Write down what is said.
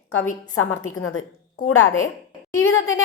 കവി സമർത്ഥിക്കുന്നത്. കൂടാതെ ജീവിതത്തിന്റെ